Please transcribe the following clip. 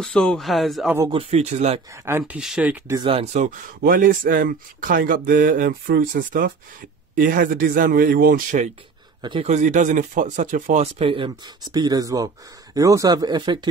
Also has other good features like anti-shake design. So while it's cutting up the fruits and stuff, it has a design where it won't shake. Okay, because it does in such a fast speed as well. It also have effective